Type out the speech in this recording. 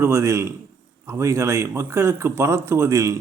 அவைகளை மக்களுக்கு பரத்துவதில்.